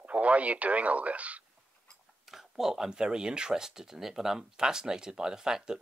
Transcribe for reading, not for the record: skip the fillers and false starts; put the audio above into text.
Why are you doing all this? Well, I'm very interested in it, but I'm fascinated by the fact that